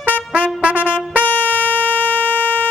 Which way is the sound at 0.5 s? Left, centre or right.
Right.